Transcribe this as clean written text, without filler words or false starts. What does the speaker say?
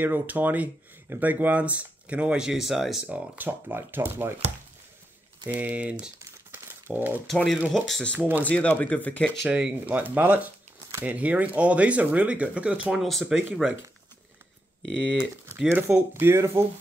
All tiny and big ones. Can always use those. Oh, top bloke, top bloke. And oh, tiny little hooks. The small ones here, they'll be good for catching like mullet and herring. Oh, these are really good. Look at the tiny little sabiki rig. Yeah, beautiful, beautiful.